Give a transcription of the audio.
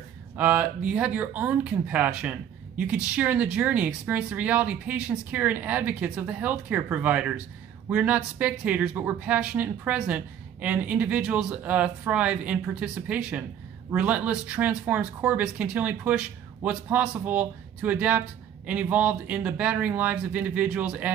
You have your own compassion. You could share in the journey, experience the reality, patients, care, and advocates of the healthcare providers. We are not spectators, but we're passionate and present, and individuals thrive in participation. Relentless transforms Corbus, continually push what's possible to adapt and evolve in the battering lives of individuals.